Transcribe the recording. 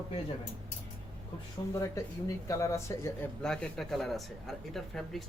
পেয়ে যাবেন। খুব সুন্দর একটা ইউনিক কালার আছে, ব্ল্যাক একটা কালার আছে। আর এটার ফ্যাব্রিক্স।